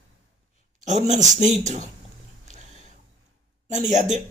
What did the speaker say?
ಅವರು ನನ್ನ ಸ್ನೇಹಿತರು. ನಾನು ಯಾವುದೇ.